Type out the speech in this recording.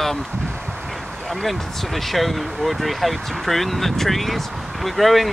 I'm going to sort of show Audrey how to prune the trees. We're growing